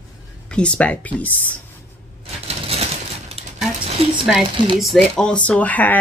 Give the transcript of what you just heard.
Piece by Piece. At Piece by Piece, they also had